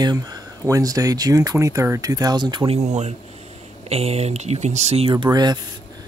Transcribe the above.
Wednesday, June 23rd, 2021, and you can see your breath.